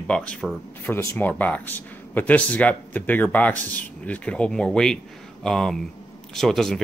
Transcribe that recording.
Bucks for the smaller box. But this has got the bigger box. It could hold more weight, so it doesn't.